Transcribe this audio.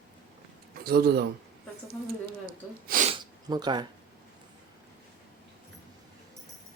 झोप जाऊन. त्याचा पण व्हिडिओ काढतो. मग काय?